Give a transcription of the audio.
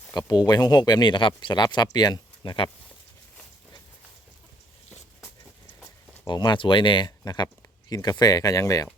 ก็ปลูกไว้หกๆแบบนี้นะครับ สลับสับเปลี่ยนนะครับ ออกมาสวยแน่นะครับ กินกาแฟกันยังแล้ว